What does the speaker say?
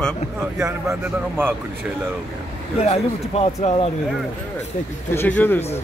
Yani bende daha makul şeyler oluyor. Genelde bu tip hatıralar veriyorlar. Evet. Peki, Teşekkür ederiz.